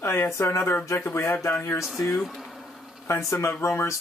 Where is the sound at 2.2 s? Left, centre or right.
Centre.